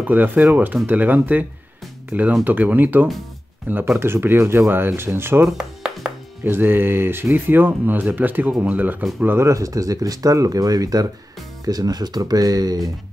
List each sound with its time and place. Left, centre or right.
0.0 s speech: right
5.6 s music: centre
6.4 s speech: right
9.5 s speech: right